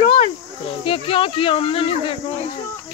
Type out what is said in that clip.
ये क्या किया हमने, नहीं देखा।